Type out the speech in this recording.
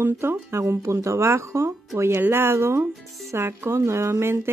Hago un punto bajo, voy al lado, saco nuevamente.